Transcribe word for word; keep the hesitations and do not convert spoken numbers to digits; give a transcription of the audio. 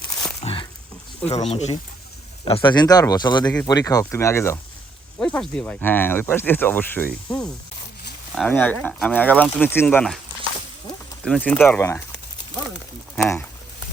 চলো মুন্সি, রাস্তা চিনতে পারবো? চলো দেখি, পরীক্ষা হোক, তুমি আগে যাও। ওই পাশ দিয়ে ভাই। হ্যাঁ, ওই পাশ দিয়ে তো অবশ্যই। আমি আমি আগালাম, তুমি চিনবা না, তুমি চিনতে পারবা না। হ্যাঁ।